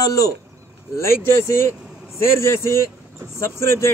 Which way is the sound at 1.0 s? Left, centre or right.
Left.